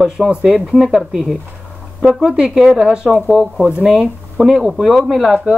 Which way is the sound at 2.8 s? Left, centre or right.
Centre.